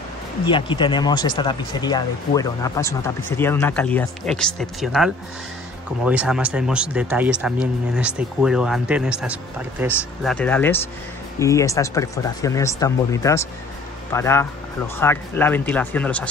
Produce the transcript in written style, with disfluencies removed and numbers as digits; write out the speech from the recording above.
Y aquí tenemos esta tapicería de cuero Nappa, es una tapicería de una calidad excepcional. Como veis, además tenemos detalles también en este cuero ante, en estas partes laterales, y estas perforaciones tan bonitas para alojar la ventilación de los asientos.